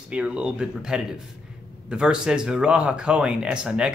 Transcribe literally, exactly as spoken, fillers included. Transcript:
To be a little bit repetitive. The verse says, V'ra HaKohen es hanega.